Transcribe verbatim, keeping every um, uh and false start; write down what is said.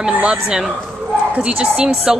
And loves him because he just seems so